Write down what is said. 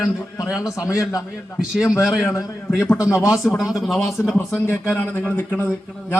പറയാനുള്ള സമയമല്ല, വിഷയം വേറെയാണ്. പ്രിയപ്പെട്ട നവാസ് ഇവിടെ ഉണ്ട്. നവാസിന്റെ പ്രസംഗം കേൾക്കാനാണ് നിങ്ങൾ നിൽക്കുന്നത്. ഞാൻ